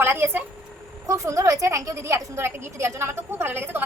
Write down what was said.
কলা দিয়েছে, খুব সুন্দর হয়েছে। Thank you দিদি এত সুন্দর একটা গিফট দেওয়ার জন্য, আমার তো খুব ভালো লেগেছে।